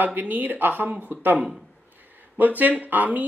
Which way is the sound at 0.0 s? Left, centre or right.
Right.